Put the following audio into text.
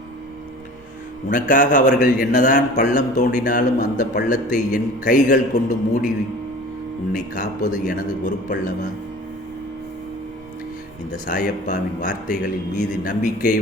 உனக்காக அவர்கள் என்னதான் பள்ளம் தோண்டினாலும் அந்த பள்ளத்தை என் கைகள் கொண்டு மூடி உன்னை காப்பது எனது பொறுப்பல்லவா? இந்த சாய்பாபாவின் வார்த்தைகளின் மீது நம்பிக்கை.